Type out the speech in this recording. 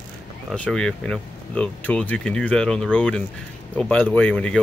I'll show you, you know, little tools you can use out on the road. And oh, by the way, when you go